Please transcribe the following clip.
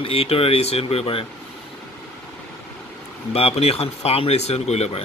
8ৰ registration কৰিব পাৰে বা আপুনি এখন ফাৰ্ম ৰেজিষ্ট্ৰেশ্যন কৰি ল'ব পাৰে।